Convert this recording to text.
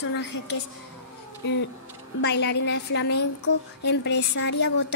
Personaje que es bailarina de flamenco, empresaria,